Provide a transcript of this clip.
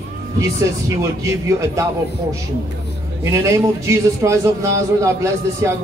He says he will give you a double portion. In the name of Jesus Christ of Nazareth, I bless this young